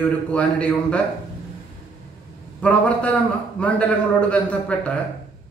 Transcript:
ഒരുക്കുവാനിടയുണ്ട്. പ്രവർത്തന മണ്ഡലങ്ങളോട് ബന്ധപ്പെട്ട്